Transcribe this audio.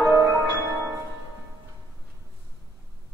(no speech)